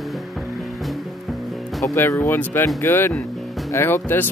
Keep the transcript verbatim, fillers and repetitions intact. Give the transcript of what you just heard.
Hope everyone's been good, and I hope this